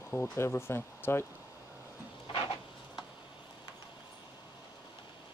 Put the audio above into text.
Hold everything tight.